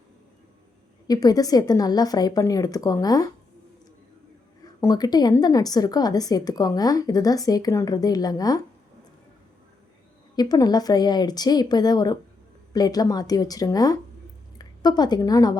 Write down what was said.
இப்போ இதை சேர்த்து நல்லா ஃப்ரை பண்ணி எடுத்துக்கோங்க. உங்கள்கிட்ட எந்த நட்ஸ் இருக்கோ அதை சேர்த்துக்கோங்க. இதுதான் சேர்க்கணுன்றது இல்லைங்க. இப்போ நல்லா ஃப்ரை ஆகிடுச்சு. இப்போ இதை ஒரு பிளேட்டில் மாற்றி வச்சுருங்க. இப்போ பார்த்திங்கன்னா நான்